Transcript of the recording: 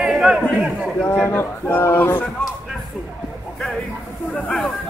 Piano, piano.